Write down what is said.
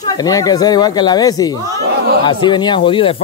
Tenía que ser igual que la Bessie. Así venía jodida de.